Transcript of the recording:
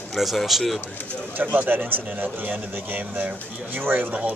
And that's how it should be. Talk about that incident at the end of the game there. You were able to hold